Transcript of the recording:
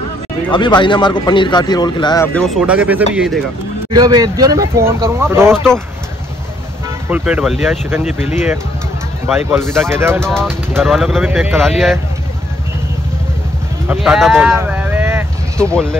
अभी भाई ने हमारे को पनीर काठी रोल खिलाया, अब देखो सोडा के पैसे भी यही देगा। वीडियो भेज दियो ना, मैं फोन करूंगा। तो दोस्तों फुल पेट भर लिया है, शिकंजी पी ली है, भाई को अलविदा कह दिया, घर वालों के लिए भी पैक करा लिया है। अब टाटा बोल, तू बोल ले।